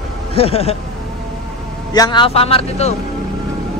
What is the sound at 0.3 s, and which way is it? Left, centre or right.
Speech, centre.